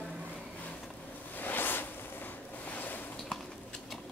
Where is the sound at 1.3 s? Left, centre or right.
Left.